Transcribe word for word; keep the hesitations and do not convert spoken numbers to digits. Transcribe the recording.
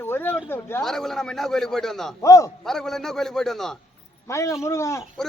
ஒரே வாட்டி விட்டியா? வரக்குள்ள நம்ம என்ன கோயிலுக்கு போயிட்டு வந்தோம்? ஓ. வரக்குள்ள என்ன கோயிலுக்கு போயிட்டு வந்தோம்? மயில முருகன். ஒரு.